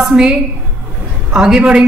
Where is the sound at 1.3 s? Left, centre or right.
Centre.